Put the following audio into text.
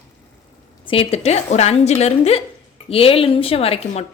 சேர்த்துட்டு ஒரு 5லேருந்து 7 நிமிஷம் வரைக்கும் மட்டும்.